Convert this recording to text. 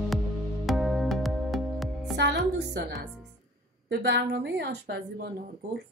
سلام دوستان عزیز، به برنامه آشپزی با نارگل.